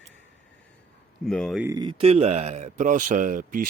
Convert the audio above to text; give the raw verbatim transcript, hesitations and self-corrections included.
No i tyle. Proszę, piszcie.